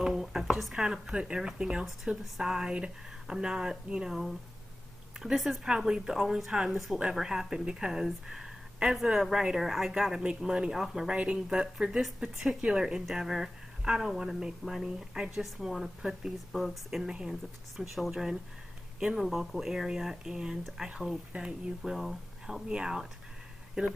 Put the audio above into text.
I've just kind of put everything else to the side. I'm not, you know, this is probably the only time this will ever happen because as a writer, I gotta make money off my writing, but for this particular endeavor, I don't want to make money. I just want to put these books in the hands of some children in the local area, and I hope that you will help me out. It'll